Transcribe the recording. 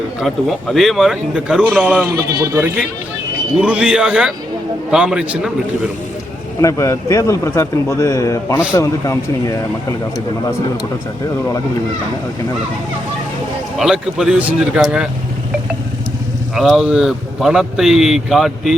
காட்டுவோம். அதே மாதிரி இந்த கரூர் நாடாளுமன்றத்தை பொறுத்த வரைக்கும் உறுதியாக தாமரை சின்னம் வெற்றி பெறும். ஆனால் இப்போ தேர்தல் பிரச்சாரத்தின் போது பணத்தை வந்து காமிச்சு நீங்கள் மக்களுக்கு ஆசை பண்ணதா சொல்லி ஒரு குற்றச்சாட்டு, அது ஒரு வழக்கு பதிவு பண்ணியிருக்காங்க. அதுக்கு என்ன விளக்கம்? வழக்கு பதிவு செஞ்சுருக்காங்க. அதாவது பணத்தை காட்டி